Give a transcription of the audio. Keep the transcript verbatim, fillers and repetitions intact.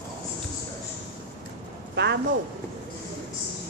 Five more.